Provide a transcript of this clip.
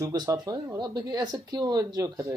के साथ में। और आप देखिए ऐसे क्यों जो कर रहे हैं।